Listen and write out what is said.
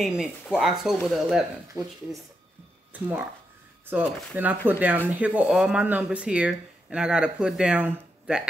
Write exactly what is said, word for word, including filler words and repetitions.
Payment for October the eleventh, which is tomorrow. So then I put down, here go all my numbers here, and I gotta put down the